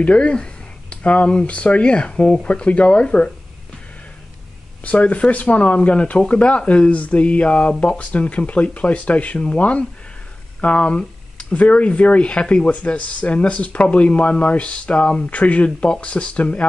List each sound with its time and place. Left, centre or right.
0.0 s speech: left
4.8 s speech: left